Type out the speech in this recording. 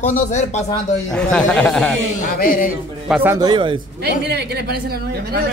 Conocer pasando y a ver, Pasando iba, dice. Ey, mire, ¿qué le parece la nueva?